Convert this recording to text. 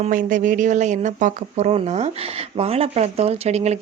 நம்ம இந்த வீடியோவில் என்ன பார்க்க போகிறோம்னா, வாழைப்பழத்தோல் செடிங்களுக்கு.